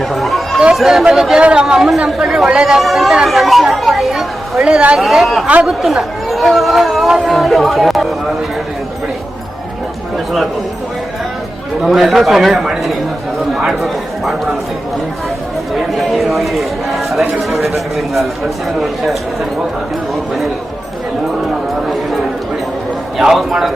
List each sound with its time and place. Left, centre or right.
0.0 s chatter: centre
0.7 s a man's voice: centre
1.6 s a man's voice: centre
3.2 s chatter: centre
4.6 s a woman's voice: centre
4.9 s speech: centre
11.8 s speech: centre
15.7 s speech: centre
23.1 s speech: centre